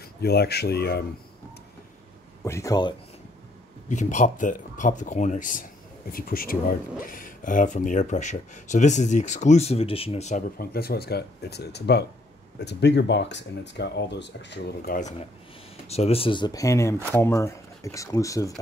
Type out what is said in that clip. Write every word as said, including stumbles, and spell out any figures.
You'll actually, um, what do you call it? You can pop the pop the corners if you push too hard uh, from the air pressure. So this is the exclusive edition of Cyberpunk. That's why it's got, it's, it's about, it's a bigger box and it's got all those extra little guys in it. So this is the Panam Palmer exclusive.